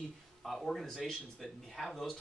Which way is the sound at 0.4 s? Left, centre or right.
Centre.